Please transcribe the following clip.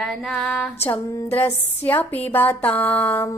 चन्द्रस्य पिबताम्।